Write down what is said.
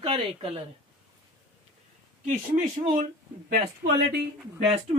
का एक कलर है। किशमिश वूल, best quality, best.